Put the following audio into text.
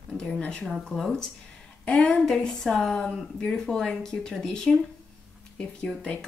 their national clothes. And there is some beautiful and cute tradition. If you take